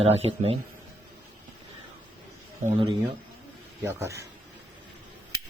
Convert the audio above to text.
Merak etmeyin. Onur yakar.